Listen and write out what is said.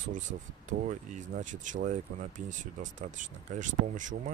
Ресурсов, то и значит человеку на пенсию достаточно. Конечно, с помощью ума.